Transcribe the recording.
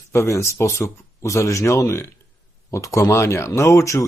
W pewien sposób uzależniony od kłamania. Nauczył